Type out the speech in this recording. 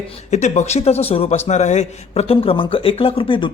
येथे बक्षिसाचं स्वरूप असणार आहे. प्रथम क्रमांक 1 लाख रुपये.